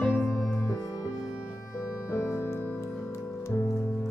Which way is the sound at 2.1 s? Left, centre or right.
Left.